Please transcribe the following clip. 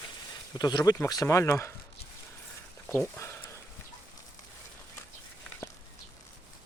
Тобто зробити максимально таку.